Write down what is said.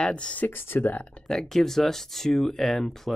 Add 6 to that. That gives us 2n plus